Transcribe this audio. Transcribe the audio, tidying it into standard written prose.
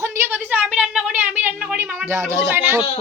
এখন দিয়ে কইতেছে আমি রান্না করি, আমি রান্না করি, মামা রান্না করতে যা যা যা। পারে না।